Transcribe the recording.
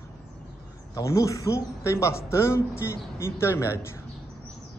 Então no sul tem bastante intermédia.